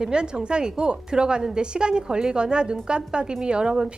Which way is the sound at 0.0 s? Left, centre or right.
Right.